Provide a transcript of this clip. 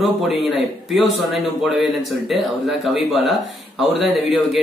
போடுவீங்க, நான் எப்பயோ சொன்னேன் இன்னும் போடவே இல்லைன்னு சொல்லிட்டு. அவர் தான் கவிபாலா. அவர் தான் இந்த வீடியோவை.